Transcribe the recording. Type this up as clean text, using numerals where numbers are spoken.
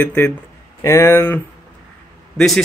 And this is